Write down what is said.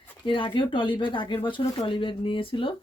এর আগেও trolley bag, আগের বছরও ট্রলি ব্যাগ নিয়েছিল।